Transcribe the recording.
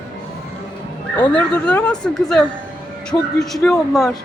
Onları durduramazsın kızım. Çok güçlü onlar.